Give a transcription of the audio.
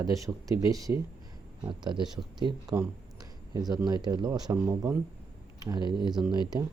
তাদের শক্তি বেশি আর তাদের শক্তি কম, এই জন্য এটা হলো অসাম্য বল, আর এই জন্য এটা।